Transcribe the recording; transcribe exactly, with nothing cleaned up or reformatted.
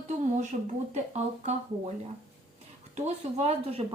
Може бути алкоголя. Хтось у вас дуже.